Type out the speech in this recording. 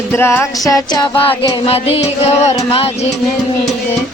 द्राक्षाच्या बागेमध्ये गवर माझी.